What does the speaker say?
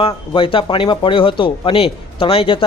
વહેતા પાણીમાં પડ્યો હતો અને તણાઈ જતા.